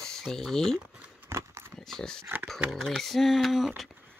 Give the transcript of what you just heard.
See, let's just pull this out.